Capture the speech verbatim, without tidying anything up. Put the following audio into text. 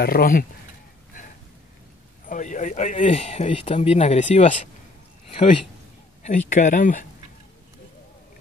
Agarrón. Ay, ay, ay, ay, ay, están bien agresivas. Ay, ay, caramba.